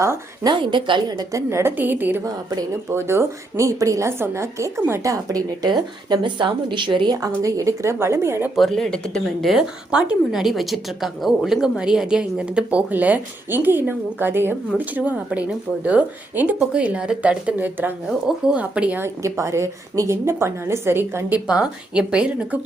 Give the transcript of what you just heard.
நான் இந்த கல்யாணத்தை நடத்தியே தீருவேன் அப்படின்னு போதும், நீ இப்படியெல்லாம் சொன்னா கேட்க மாட்டா அப்படின்னுட்டு நம்ம சாமுண்டீஸ்வரி அவங்க எடுக்கிற வளமையான பொருளை எடுத்துட்டு வந்து பாட்டி முன்னாடி வச்சிட்டு இருக்காங்க. ஒழுங்கு மரியாதையா இங்கிருந்து போகல, இங்க என்ன உன் கதையை முடிச்சிருவான் அப்படின்னு போதும் இந்த பக்கம் எல்லாரும் தடுத்து நிறுத்துறாங்க. ஓஹோ அப்படியா, இங்க பாரு, நீ என்ன பண்ணாலும் சரி கண்டிப்பா என் பேரனுக்கு.